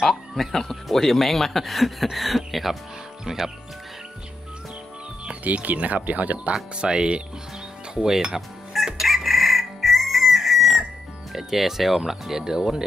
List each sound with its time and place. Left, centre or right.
0.0 s speech: centre
3.3 s speech: centre
5.4 s speech: right
6.5 s speech: right
8.7 s chicken: centre
11.3 s speech: centre